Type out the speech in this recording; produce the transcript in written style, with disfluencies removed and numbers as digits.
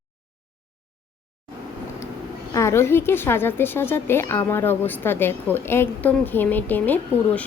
আরোহীকে সাজাতে সাজাতে আমার অবস্থা দেখো, একদম ঘেমে টেমে পুরো।